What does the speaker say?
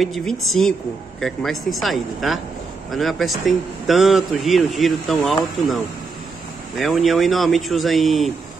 De 25, que é que mais tem saída, tá? Mas não é uma peça que tem tanto giro tão alto não. Né? A união aí normalmente usa em